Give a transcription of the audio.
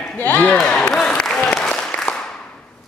Yeah.